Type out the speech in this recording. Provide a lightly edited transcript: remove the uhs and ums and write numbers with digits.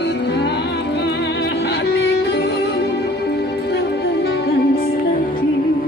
Betapa hatiku tak akan sedih.